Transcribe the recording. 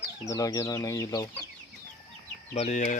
Nalagyan lang ng ilaw. Bali,